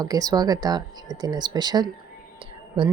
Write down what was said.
ಸ್ವಾಗತ. ಇವತ್ತಿನ ಸ್ಪೆಷಲ್.